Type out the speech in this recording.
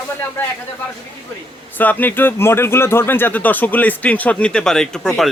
আমরা 1000-1200 বিক্রি করি। সো আপনি একটু মডেলগুলো ধরবেন যাতে দর্শকগুলো স্ক্রিনশট নিতে পারে একটু প্রপারলি।